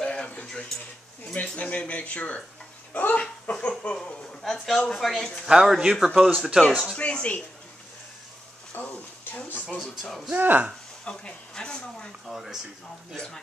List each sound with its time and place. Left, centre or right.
0.0 s a sound: centre
1.3 s speech: left
2.9 s a sound: left
3.5 s speech: left
3.9 s speech: centre
5.5 s speech: centre
6.1 s speech: centre
7.0 s speech: left
8.7 s a sound: left
10.3 s speech: right
11.1 s speech: centre
12.3 s speech: centre